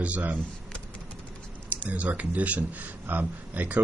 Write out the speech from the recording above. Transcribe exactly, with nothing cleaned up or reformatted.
Um, there's our condition. Um, a